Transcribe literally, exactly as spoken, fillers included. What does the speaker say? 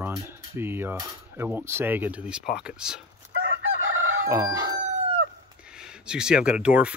On the uh, it won't sag into these pockets. Uh, so you can see I've got a door